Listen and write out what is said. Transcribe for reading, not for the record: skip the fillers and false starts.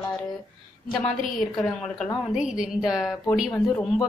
இந்த மாதிரி இருக்கிறவங்களுக்கெல்லாம் வந்து இந்த பொடி வந்து ரொம்ப.